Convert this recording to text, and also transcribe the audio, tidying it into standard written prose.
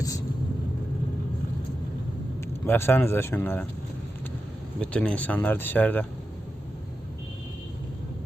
Baksanıza şunlara. Bütün insanlar dışarıda.